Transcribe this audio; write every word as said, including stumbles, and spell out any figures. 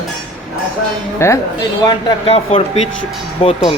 হ্যাঁ, One taka for each bottle.